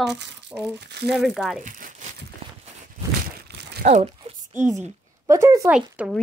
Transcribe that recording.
Oh, never got it. Oh, that's easy. But there's like three.